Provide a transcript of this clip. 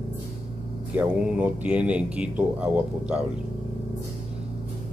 Que aún no tiene en Quito agua potable.